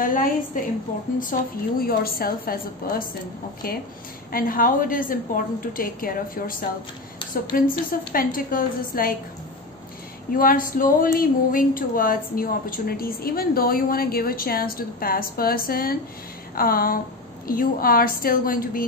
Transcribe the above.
Realize the importance of you yourself as a person, okay, and how it is important to take care of yourself. So Princess of Pentacles is like you are slowly moving towards new opportunities. Even though you want to give a chance to the past person, you are still going to be